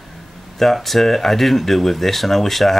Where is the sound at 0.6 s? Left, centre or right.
Centre.